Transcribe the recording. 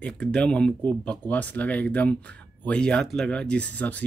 एकदम हमको बकवास लगा, एकदम वही हाथ लगा जिस हिसाब से।